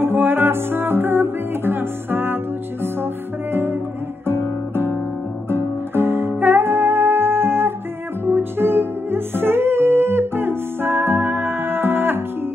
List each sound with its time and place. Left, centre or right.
0.0 s music: right
5.9 s music: right